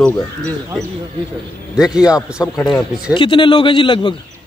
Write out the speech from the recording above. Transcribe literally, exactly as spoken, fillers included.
लोग हैं, देखिए आप सब खड़े हैं पीछे। कितने लोग हैं जी लगभग?